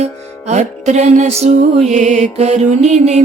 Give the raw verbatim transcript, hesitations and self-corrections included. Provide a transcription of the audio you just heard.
अत्रनसूये करुणि.